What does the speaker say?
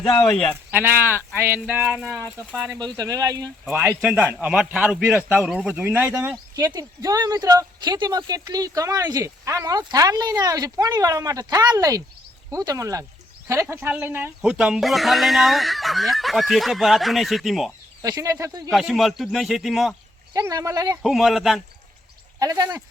મજા આવે યાર. અને આ એંડા ના કપા ને બધું તમે વાવ્યું? હવે આ જ છે ને તાન. અમાર ઠાર ઊભી રસ્તા રોડ પર જોઈ ના તમે? ખેતી જોયું મિત્રો, ખેતીમાં કેટલી કમાણી છે. આ માણસ થાર લઈને આવ્યો છે પાણી વાળવા માટે, થાર લઈને. હું તમને લાગે ખરેખર થાર લઈને આવ્યો? હું તંબુરો ઠાર લઈને આવો? લે, આ પેટે ભરાતું નહીં ખેતીમાં. કશું નહીં થતું? કશું મળતું જ નહીં ખેતીમાં. કેમ ના મળે લે? હું મળે તાન? એટલે તને.